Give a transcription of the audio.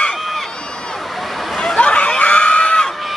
落嚟啊！